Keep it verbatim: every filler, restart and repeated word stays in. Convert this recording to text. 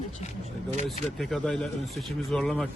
Dolayısıyla tek adayla ön seçimi zorlamak.